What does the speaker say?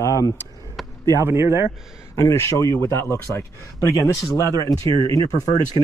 The Avenir there. I'm going to show you what that looks like. But again, this is leather interior. In your preferred, it's going